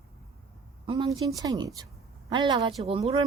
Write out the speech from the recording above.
엉망진창이죠. 말라가지고 물을.